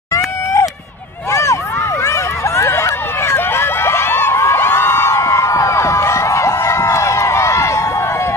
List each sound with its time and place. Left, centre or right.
0.1 s run: left
1.3 s vehicle: left
2.0 s a sound: left